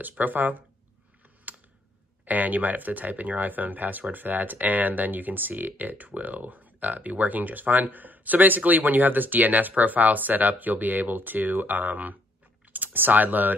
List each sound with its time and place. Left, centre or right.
0.1 s speech: right
2.2 s speech: right